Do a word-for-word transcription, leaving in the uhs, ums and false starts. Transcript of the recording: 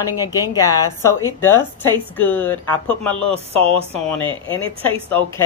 Again, guys. So it does taste good. I put my little sauce on it and it tastes okay.